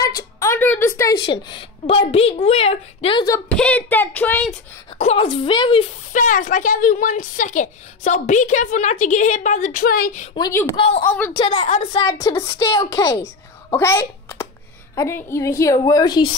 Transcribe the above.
Under the station. But beware, there's a pit that trains cross very fast, like every 1 second. So be careful not to get hit by the train when you go over to that other side to the staircase. Okay? I didn't even hear a word he said.